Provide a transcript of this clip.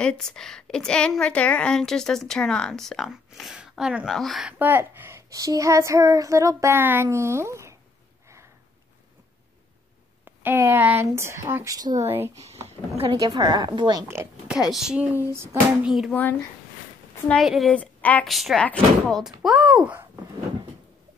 It's in right there, and it just doesn't turn on, so I don't know. But she has her little bunny. And actually, I'm going to give her a blanket because she's going to need one. Tonight it is extra, extra cold. Whoa!